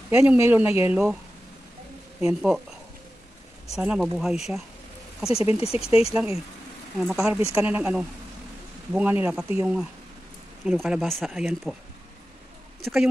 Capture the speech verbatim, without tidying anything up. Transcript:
Yan yung melon na yellow. Ayan po. Sana mabuhay siya. Kasi seventy-six days lang eh. Uh, makaharvest ka na ng ano, bunga nila, pati yung ano, kalabasa. Ayan po. Tsaka yung